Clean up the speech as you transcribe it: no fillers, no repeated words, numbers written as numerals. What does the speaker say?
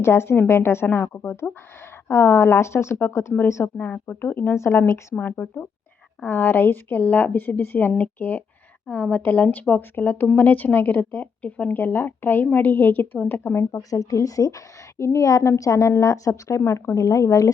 ಜಾಸ್ತಿ ನಿಂಬೆಹಣ್ಣು ರಸನ ಹಾಕೋಬೋದು. ಲಾಸ್ಟಲ್ಲಿ ಸ್ವಲ್ಪ ಕೊತ್ತಂಬರಿ ಸೊಪ್ಪನ್ನ ಹಾಕ್ಬಿಟ್ಟು ಇನ್ನೊಂದು ಸಲ ಮಿಕ್ಸ್ ಮಾಡಿಬಿಟ್ಟು ರೈಸ್ಗೆಲ್ಲ, ಬಿಸಿ ಬಿಸಿ ಅನ್ನಕ್ಕೆ ಮತ್ತು ಲಂಚ್ ಬಾಕ್ಸ್ಗೆಲ್ಲ ತುಂಬಾ ಚೆನ್ನಾಗಿರುತ್ತೆ. ಟಿಫನ್ಗೆಲ್ಲ ಟ್ರೈ ಮಾಡಿ ಹೇಗಿತ್ತು ಅಂತ ಕಮೆಂಟ್ ಬಾಕ್ಸಲ್ಲಿ ತಿಳಿಸಿ. ಇನ್ನೂ ಯಾರು ನಮ್ಮ ಚಾನಲ್ನ ಸಬ್ಸ್ಕ್ರೈಬ್ ಮಾಡ್ಕೊಂಡಿಲ್ಲ, ಇವಾಗಲೇ.